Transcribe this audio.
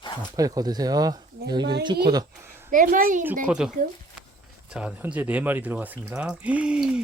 아, 빨리 걷으세요. 네 마리. 여기 쭉 걷어. 네 마리인데 쭉 걷어. 지금. 자, 현재 4마리 들어갔습니다.